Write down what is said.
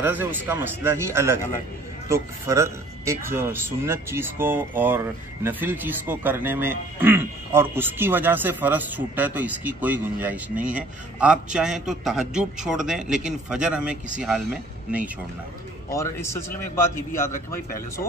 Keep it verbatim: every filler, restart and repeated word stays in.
फ़र्ज़ है उसका मसला ही अलग है। तो फ़र्ज़ एक सुन्नत चीज़ को और नफिल चीज़ को करने में और उसकी वजह से फ़र्ज़ छूटता है तो इसकी कोई गुंजाइश नहीं है। आप चाहें तो तहज्जुद छोड़ दें, लेकिन फ़जर हमें किसी हाल में नहीं छोड़ना है। और इस सिलसिले में एक बात ये भी याद रखें भाई, पहले सो।